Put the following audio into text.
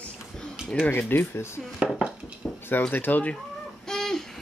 You look like a doofus. Is that what they told you?